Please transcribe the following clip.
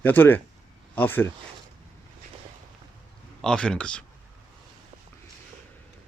Yat oraya. Aferin. Aferin kızım.